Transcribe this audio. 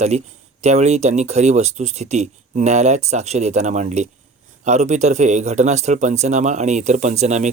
आली. त्यावेळी त्यांनी खरी वस्तुस्थिती न्यायालयात साक्ष देताना मांडली. आरोपीतर्फे घटनास्थळ पंचनामा आणि इतर पंचनामे.